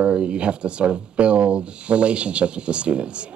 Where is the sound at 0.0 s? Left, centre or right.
Right.